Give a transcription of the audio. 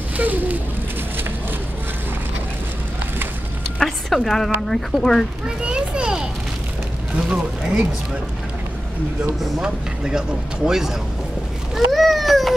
I still got it on record. What is it? They're little eggs, but when you open them up, they got little toys in them. Ooh.